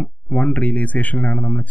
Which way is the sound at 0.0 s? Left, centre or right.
Left.